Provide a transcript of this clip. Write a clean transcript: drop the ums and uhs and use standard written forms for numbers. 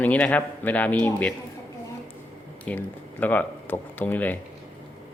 อย่างนี้นะครับ เวลามีเบ็ด กินแล้วก็ตกตรงนี้เลย